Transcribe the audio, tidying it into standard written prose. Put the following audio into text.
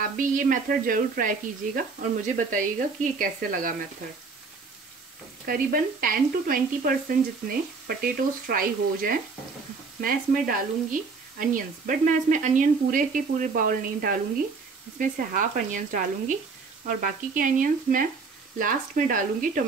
आप भी ये मेथड ज़रूर ट्राई कीजिएगा और मुझे बताइएगा कि ये कैसे लगा मेथड। करीबन 10 to 20% जितने पटेटोज फ्राई हो जाएं, मैं इसमें डालूंगी अनियंस, बट मैं इसमें अनियन पूरे के पूरे बाउल नहीं डालूंगी, इसमें से हाफ अनियंस डालूंगी और बाकी के अनियंस मैं लास्ट में डालूंगी।